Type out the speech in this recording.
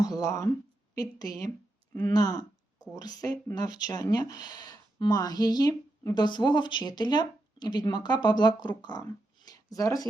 Могла піти на курси навчання магії до свого вчителя, відьмака Павла Крука. Зараз.